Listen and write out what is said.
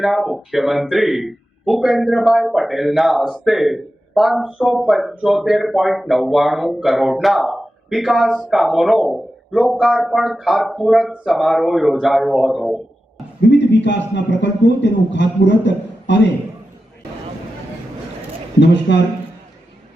મુખ્યમંત્રી ભૂપેન્દ્રભાઈ પટેલના હસ્તે 575.99 કરોડના વિકાસ કામોનો લોકાર્પણ ખાતમુહૂર્ત સમારોહ યોજાયો હતો. વિવિધ વિકાસના પ્રકલ્પો, તેનું ખાતમુહૂર્ત અને નમસ્કાર.